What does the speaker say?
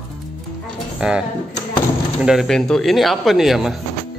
Nah, ini dari pintu. Ini apa nih ya, Mah?